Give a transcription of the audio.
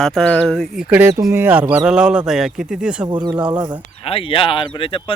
आता इकडे तुम्ही हरभरा लावला होता, या किती दिवसापूर्वी लावला होता? हा, या हरभऱ्याच्या.